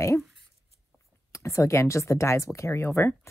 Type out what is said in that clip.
So again, just the dies will carry over.